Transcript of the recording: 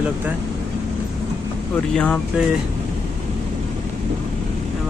लगता है। और यहाँ पे।